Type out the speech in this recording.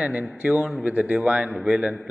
And in tune with the divine will and